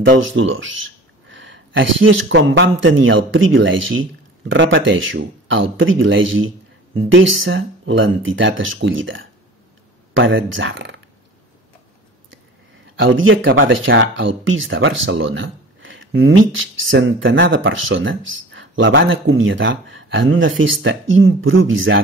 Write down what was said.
Dels Dolors. Així és com vam tenir el privilegi, repeteixo, el privilegi d'ésser l'entitat escollida. Per atzar. El dia que va deixar el pis de Barcelona, mig centenar de persones la van acomiadar en una festa improvisada.